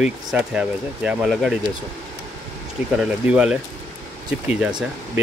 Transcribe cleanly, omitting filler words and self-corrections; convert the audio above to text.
સાથે આવે છે, જે આમાં લગાડી દેશો સ્ટીકર એટલે દિવાલે ચીપકી જશે. બે.